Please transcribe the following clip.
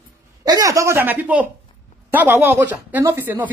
Eni atọgọja, my people. Ta wa wa ọgọja. Enough is enough.